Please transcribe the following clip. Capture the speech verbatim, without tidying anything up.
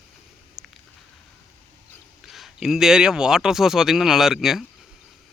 இந்த area water source பார்த்திங்கன்னா நல்லா இருக்குங்க.